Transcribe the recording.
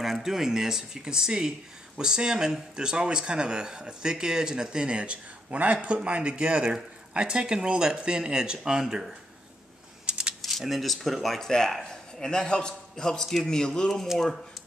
When I'm doing this, if you can see, with salmon, there's always kind of a thick edge and a thin edge. When I put mine together, I take and roll that thin edge under and then just put it like that. And that helps give me a little more